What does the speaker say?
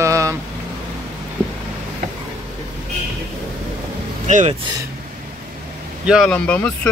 Evet. Yağ lambamız